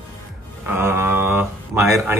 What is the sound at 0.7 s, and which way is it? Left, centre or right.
Speech, centre.